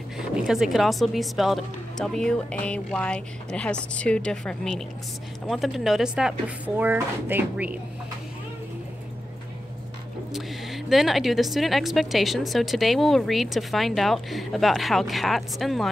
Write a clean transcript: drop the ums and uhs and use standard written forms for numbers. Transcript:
Because it could also be spelled W-A-Y, and it has two different meanings. I want them to notice that before they read. Then I do the student expectations. So today we will read to find out about how cats and lions.